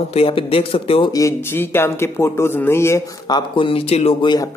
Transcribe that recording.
तो यहाँ पे देख सकते हो ये जी कैम के फोटोज नहीं है, आपको नीचे लोगो यहाँ पे।